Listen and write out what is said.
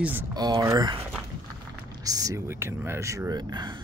These are, let's see if we can measure it.